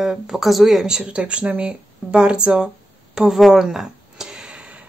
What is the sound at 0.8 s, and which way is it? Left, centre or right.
A woman's voice, centre.